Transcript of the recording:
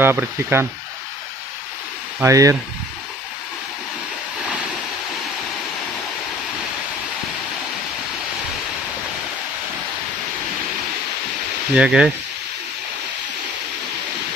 Bersihkan air. Ya guys.